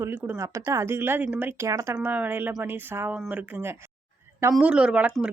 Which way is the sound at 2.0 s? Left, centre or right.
Right.